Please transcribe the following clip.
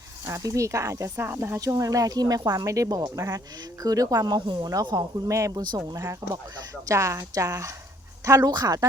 พี่ๆก็อาจจะทราบนะคะ ช่วงแรกๆที่แม่ความไม่ได้บอกนะคะ คือด้วยความโมโหเนาะของคุณแม่บุญส่งนะคะ ก็บอกจะ ถ้ารู้ข่าวตั้ง